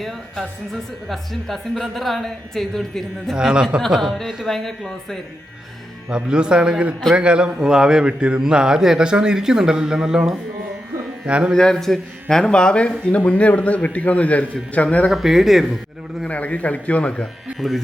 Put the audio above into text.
Cousin ബ്രദറാണ് ചെയ്തു കൊടുത്തിരുന്നത്. ആണോ? അവരായിട്ട് ഭയങ്കര ക്ലോസ് ആയിരുന്നു. ബബ്ലൂസ് ആണെങ്കിൽ ഇത്രയും കാലം വാവയെ വെട്ടിയത് ഇന്ന് ആദ്യമായിട്ട്. പക്ഷെ അവൻ ഇരിക്കുന്നുണ്ടല്ലോ നല്ലോണം. ഞാനും വിചാരിച്ച്, ഞാനും വാവയെ ഇതിന്റെ മുന്നേ ഇവിടുന്ന് വെട്ടിക്കണമെന്ന് വിചാരിച്ചു. പക്ഷെ അന്നേരമൊക്കെ പേടിയായിരുന്നു, ഇവനെ ഇവിടുന്ന് ഇങ്ങനെ ഇളകി കളിക്കുമെന്നൊക്കെ. നമ്മൾ.